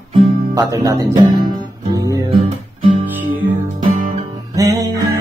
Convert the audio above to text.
Pattern natin dyan. Will you